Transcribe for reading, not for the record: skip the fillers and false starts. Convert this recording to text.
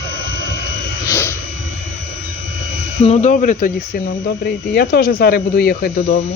Ну, добре тоді, синок, добре йди. Я теж зараз буду їхати додому.